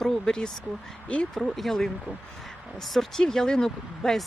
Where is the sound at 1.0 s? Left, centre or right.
Left.